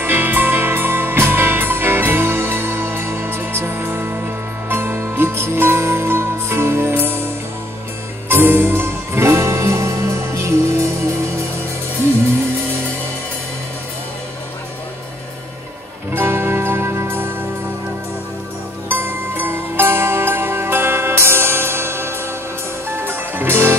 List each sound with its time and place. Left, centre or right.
0.0 s music: right
16.1 s music: right
18.9 s music: right